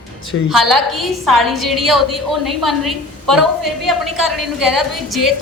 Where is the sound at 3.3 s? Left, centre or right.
Right.